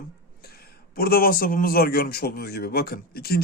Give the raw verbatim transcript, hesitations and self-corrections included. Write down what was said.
Burada WhatsApp'ımız var görmüş olduğunuz gibi. Bakın ikinci.